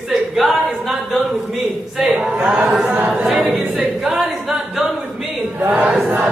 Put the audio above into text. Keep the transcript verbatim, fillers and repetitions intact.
Say, God is not done with me. Say it. God is not Say it again. Say, God is not done with me. God is not.